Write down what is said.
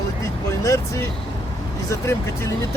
Летить по інерції і затримка телеметрії.